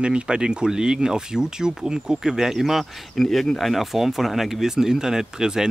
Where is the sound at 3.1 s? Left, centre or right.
Centre.